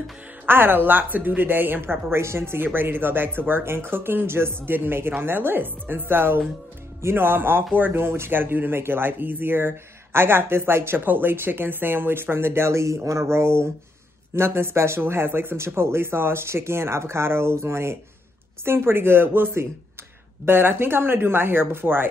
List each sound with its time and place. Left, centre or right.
0.5 s speech: right
11.1 s speech: right